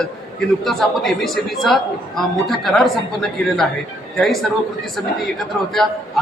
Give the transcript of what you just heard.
की नुकताच आपण MSEBचा मोठा करार संपन्न केलेला आहे, त्याही सर्व कृती समिती एकत्र होत्या.